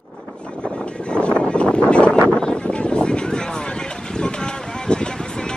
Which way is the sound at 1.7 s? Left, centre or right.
Left.